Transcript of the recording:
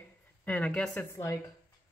And I guess it's like